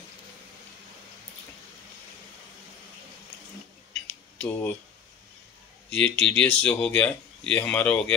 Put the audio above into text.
तो ये TDS जो हो गया है ये हमारा हो गया।